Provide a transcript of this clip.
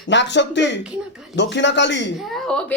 নাগশক্তি, দক্ষিণা কালী। হ্যাঁ, ও।